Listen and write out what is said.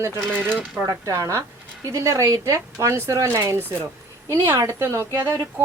വന്നിട്ടുള്ള ഒരു പ്രൊഡക്റ്റാണ്. ഇതിന്റെ റേറ്റ് 1090. ഇനി അടുത്ത് നോക്കി, അതൊരു.